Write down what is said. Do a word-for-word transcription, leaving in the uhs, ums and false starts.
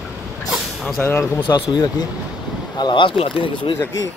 Vamos a ver ahora cómo se va a subir aquí. A la báscula tiene que subirse aquí.